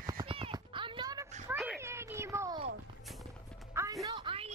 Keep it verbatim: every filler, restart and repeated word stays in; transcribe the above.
Shit! I'm not afraid anymore. I know I.